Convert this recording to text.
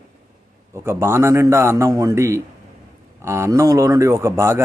ఒక బాణ నిండా అన్నం వండి ఆ అన్నంలో నుండి ఒక భాగాన్ని.